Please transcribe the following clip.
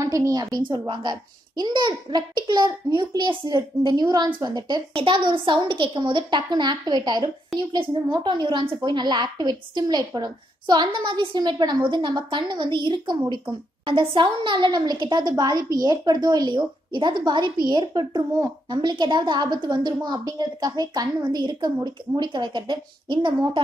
ஆண்டனி அப்படின்னு சொல்லுவாங்க. இந்த ரெக்டிகுலர் நியூக்ளியஸ் இந்த நியூரான்ஸ் வந்துட்டு ஏதாவது ஒரு சவுண்ட் கேட்கும் போது டக்குன்னு ஆக்டிவேட் ஆயிரும். நியூக்ளியஸ் வந்து மோட்டோ நியூரான்ஸை போய் நல்லா ஆக்டிவேட் ஸ்டிமுலேட் பண்ணும். ஸோ அந்த மாதிரி ஸ்டிமுலேட் பண்ணும்போது நம்ம கண்ணு வந்து இருக்க முடிக்கும். அந்த சவுண்ட்னால நம்மளுக்கு ஏதாவது பாதிப்பு ஏற்படுதோ இல்லையோ, ஏதாவது பாதிப்பு ஏற்பட்டுருமோ, நம்மளுக்கு ஏதாவது ஆபத்து வந்துருமோ அப்படிங்கிறதுக்காகவே கண் வந்து இருக்க முடிக்க வைக்கிறது இந்த மோட்டார்.